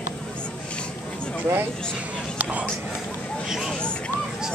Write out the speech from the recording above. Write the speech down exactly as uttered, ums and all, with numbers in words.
Try.